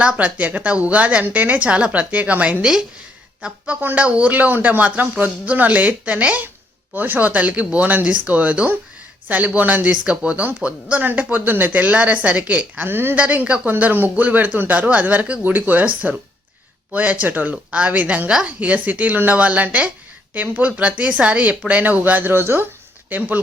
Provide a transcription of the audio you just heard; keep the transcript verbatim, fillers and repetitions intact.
ప్రత్యేకత. ఉగాది అంటేనే చాలా ప్రత్యేకమైంది. తప్పకుండా ఊర్లో ఉంటే మాత్రం ప్రొద్దున లేస్తేనే పోషవ తల్లికి బోనం తీసుకోవద్దు, చలి బోనం తీసుకుపోతాం. పొద్దునంటే పొద్దున్నే తెల్లారేసరికి అందరూ ఇంకా కొందరు ముగ్గులు పెడుతుంటారు, అది వరకు గుడికి పోయేస్తారు పోయొచ్చేటోళ్ళు. ఆ విధంగా ఇక సిటీలు ఉన్న వాళ్ళంటే టెంపుల్ ప్రతిసారి ఎప్పుడైనా ఉగాది రోజు టెంపుల్.